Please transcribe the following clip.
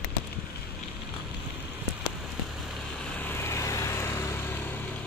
(no speech)